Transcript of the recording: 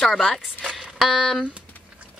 Starbucks.